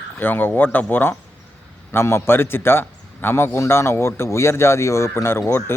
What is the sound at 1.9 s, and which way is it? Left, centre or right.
A man's voice, left.